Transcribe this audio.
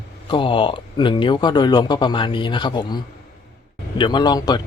ก็ 1 นิ้วก็โดยรวมก็ประมาณนี้นะครับผม เดี๋ยวมาลองเปิด